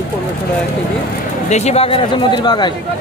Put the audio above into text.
1500 টাকা কেজি। দেশি বাঘের আছে, নদীর বাঘ।